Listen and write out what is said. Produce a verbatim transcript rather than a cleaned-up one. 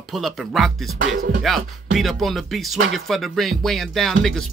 Pull up and rock this bitch. Yeah, beat up on the beat, swinging for the ring, weighing down niggas.